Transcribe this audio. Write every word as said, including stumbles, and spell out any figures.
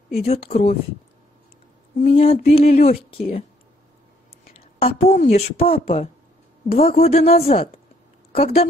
Идет кровь. У меня отбили легкие. А помнишь, папа, два года назад, когда